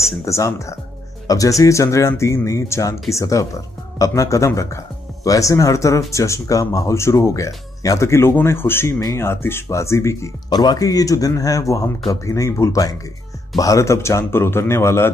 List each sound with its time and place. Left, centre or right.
0.2 s speech: left
10.5 s speech: left